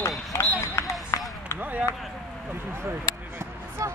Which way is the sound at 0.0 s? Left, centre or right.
Left.